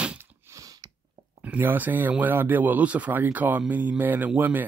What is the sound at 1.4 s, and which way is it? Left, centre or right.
Speech, right.